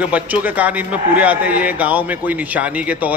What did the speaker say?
बच्चों के कान इनमें पूरे आते हैं। ये गांव में कोई निशानी के तौर।